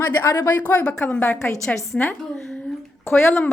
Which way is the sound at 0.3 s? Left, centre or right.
Left.